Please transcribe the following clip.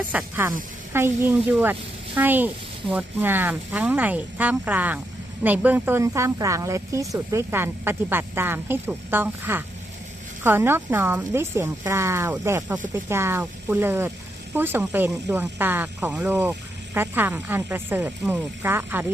สัทธรรมให้ยิ่งยวดให้งดงามทั้งในท่ามกลาง ในเบื้องต้นท่ามกลางและที่สุดด้วยการปฏิบัติตามให้ถูกต้องค่ะ ขอนอบน้อมด้วยเสียงกล่าวแด่พระพุทธเจ้าผู้เลิศ ผู้ทรงเป็นดวงตาของโลก พระธรรมอันประเสริฐหมู่พระอริ